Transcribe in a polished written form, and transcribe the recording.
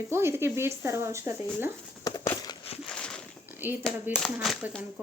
ಇದಕ್ಕೆ ಬೀಡ್ಸ್ ತರುವ ಅವಶ್ಯಕತೆ ಇಲ್ಲ. ಈ ಥರ ಬೀಡ್ಸ್ನ ಹಾಕ್ಬೇಕು.